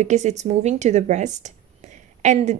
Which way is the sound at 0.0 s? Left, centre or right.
Right.